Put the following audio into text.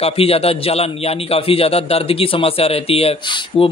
काफ़ी ज़्यादा जलन यानी काफ़ी ज़्यादा दर्द की समस्या रहती है, वो।